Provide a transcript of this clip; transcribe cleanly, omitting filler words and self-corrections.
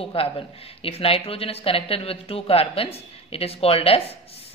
Carbon. If nitrogen is connected with two carbons, it is called as